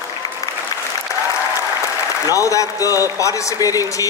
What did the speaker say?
Now that the participating team